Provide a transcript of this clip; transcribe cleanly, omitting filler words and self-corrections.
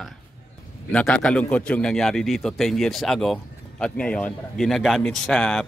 Nakakalungkot yung nangyari dito 10 years ago at ngayon ginagamit sa